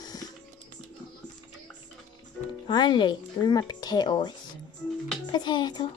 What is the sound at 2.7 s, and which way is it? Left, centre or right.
Speech, centre.